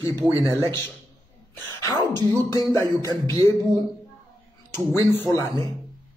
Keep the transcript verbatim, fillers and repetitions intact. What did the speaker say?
People in election? How do you think that you can be able to win Fulani?